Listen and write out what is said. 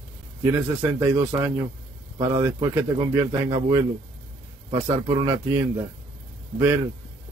Tienes 62 años para después que te conviertas en abuelo, pasar por una tienda, ver.